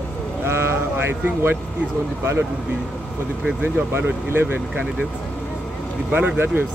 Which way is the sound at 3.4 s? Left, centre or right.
Right.